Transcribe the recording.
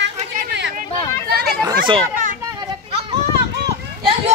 Langsung. Aku. Yang